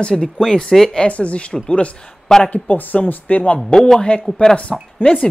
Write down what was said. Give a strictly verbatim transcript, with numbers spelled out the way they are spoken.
De conhecer essas estruturas para que possamos ter uma boa recuperação. Nesse